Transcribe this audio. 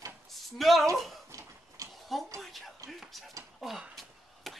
Snow! Oh my god. Oh.